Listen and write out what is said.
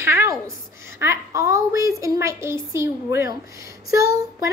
House. I always in my AC room. So when